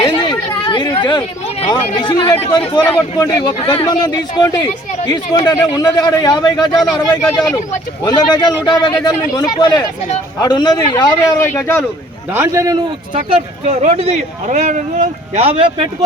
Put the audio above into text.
ఏంది మీరు మిషన్ పెట్టుకొని కూలగొట్టుకోండి, ఒక గది మందం తీసుకోండి. తీసుకోండి అంటే ఉన్నది ఆడ 50 గజాలు, 60 గజాలు, 100 గజాలు, 150 గజాలు మేము కొనుక్కోలే. ఆడున్నది 50-60 గజాలు. దాంట్లోనే నువ్వు చక్క రోడ్డుది 60 50 పెట్టుకో.